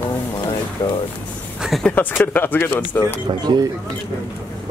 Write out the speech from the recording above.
Oh my god. That's good. That's a good one still. Thank you.